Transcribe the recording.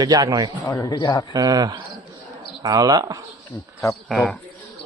ยากๆหน่อย เอายาก เออเอาละ ๆครับจบ